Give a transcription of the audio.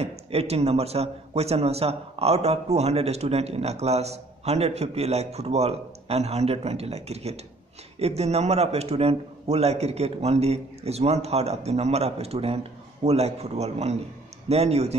18 number छ, क्वेसनमा छ, out of 200 student in a class, 150 like football and 120 like cricket. If the number of student who like cricket only is 1/3 of the number of student who like football only, then using.